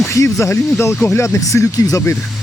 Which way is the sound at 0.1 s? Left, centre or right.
Left.